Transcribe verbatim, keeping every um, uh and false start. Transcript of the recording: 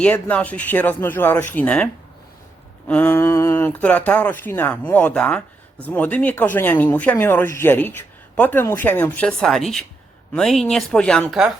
Jedna oczywiście rozmnożyła roślinę, yy, która ta roślina młoda, z młodymi korzeniami, musiałem ją rozdzielić, potem musiałem ją przesadzić, no i niespodzianka.